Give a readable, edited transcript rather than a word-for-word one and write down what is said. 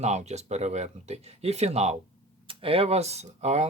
Наутіс перевернутий. І фінал. Евас.